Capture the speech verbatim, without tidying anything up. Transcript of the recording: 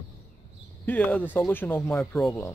Here the solution of my problem.